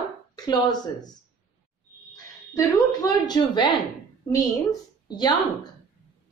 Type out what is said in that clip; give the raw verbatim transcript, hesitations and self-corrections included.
Clauses. The root word juven means young.